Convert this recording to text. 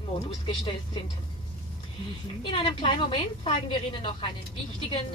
Modus gestellt sind. In einem kleinen Moment zeigen wir Ihnen noch einen wichtigen